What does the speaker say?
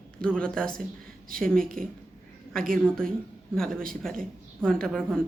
দুর্বলতা আছে, সে মেয়েকে আগের মতোই ভালোবেসে ফেলে ঘন্টা পর ঘন্টা।